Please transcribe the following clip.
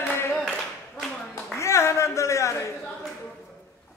ये है नंदल यार।